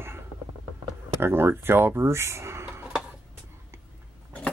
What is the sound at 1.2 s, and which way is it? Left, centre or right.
Speech, right.